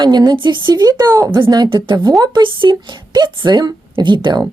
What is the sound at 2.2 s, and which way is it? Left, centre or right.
Speech, right.